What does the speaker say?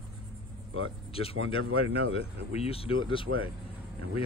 But just wanted everybody to know that we used to do it this way, and we